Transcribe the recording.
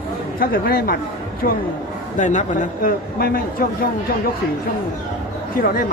ถ้าเกิดไม่ได้หมัดช่วง ได้นับนะ เออไม่ช่วงยกสี่ช่วง ที่เราได้หมัด